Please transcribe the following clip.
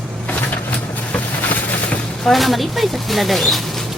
Para na malipay sa sila dahil.